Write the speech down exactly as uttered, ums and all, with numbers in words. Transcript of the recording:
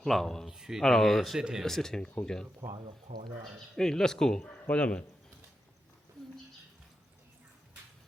လှပါ ရွှေ အဲ့တော့ အစစ်ထင် အစစ်ထင်ခုတ်ကြ ခွာတော့ခေါ်ကြ အေး let's go ဟောကြမယ်။